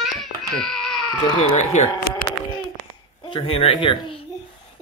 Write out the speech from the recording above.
Here, put your hand right here. Put your hand right here.